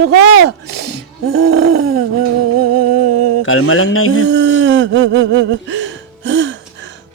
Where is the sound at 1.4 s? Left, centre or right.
Right.